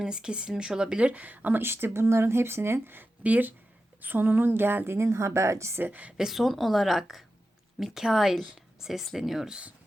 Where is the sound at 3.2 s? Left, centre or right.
Right.